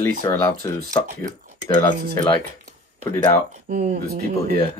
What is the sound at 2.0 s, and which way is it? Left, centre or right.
Speech, right.